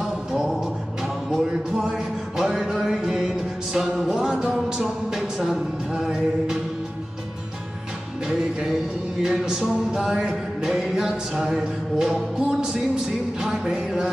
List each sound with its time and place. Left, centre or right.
0.0 s music: centre
8.3 s music: centre